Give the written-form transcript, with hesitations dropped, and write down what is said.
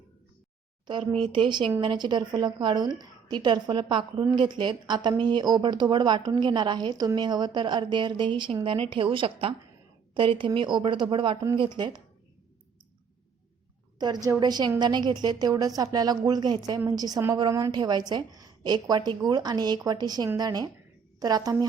तर मी इथे शेंगदाण्याची टरफलं काढून ती टरफलं पाखडून घेतलेत. आता मी हे ओबडधोबड वाटून घेणार आहे. तुम्ही हवं तर अर्धे अर्धेही शेंगदाणे ठेवू शकता. तर इथे मी ओबडधोबड वाटून घेतलेत. तर जेवढे शेंगदाणे घेतले तेवढंच आपल्याला गूळ घ्यायचं आहे, म्हणजे समप्रमाण ठेवायचं आहे. 1 वाटी गूळ आणि 1 वाटी शेंगदाणे. तर आता मी